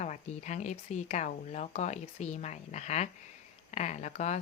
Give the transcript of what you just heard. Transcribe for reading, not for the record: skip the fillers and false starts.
วัสดีทั้ง FC เก่าแล้วก็ FC ใหม่นะคะ แล้วก็